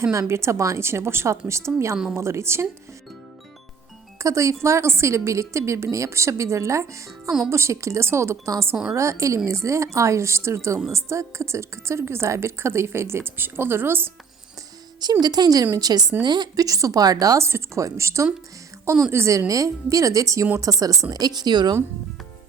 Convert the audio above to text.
Hemen bir tabağın içine boşaltmıştım yanmamaları için. Kadayıflar ısıyla birlikte birbirine yapışabilirler ama bu şekilde soğuduktan sonra elimizle ayrıştırdığımızda kıtır kıtır güzel bir kadayıf elde etmiş oluruz. Şimdi tenceremin içerisine 3 su bardağı süt koymuştum. Onun üzerine bir adet yumurta sarısını ekliyorum.